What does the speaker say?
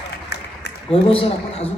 वैभव sir, आपण अजून.